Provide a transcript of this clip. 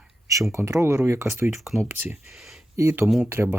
шим-контролеру, яка стоїть в кнопці. І тому треба.